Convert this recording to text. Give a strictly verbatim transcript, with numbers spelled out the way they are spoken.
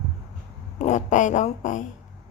นวดไปร้องไป